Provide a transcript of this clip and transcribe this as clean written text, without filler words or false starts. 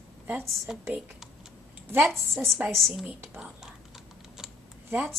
That's a spicy meatball. That's